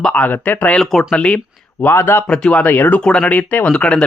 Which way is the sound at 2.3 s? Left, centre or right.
Centre.